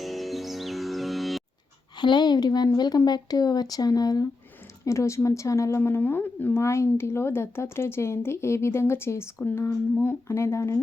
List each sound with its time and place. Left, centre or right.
0.0 s music: centre
2.0 s a woman's voice: left
3.1 s speech: left
4.9 s a woman's voice: left
6.0 s speech: left
6.6 s speech: left
10.2 s a woman's voice: left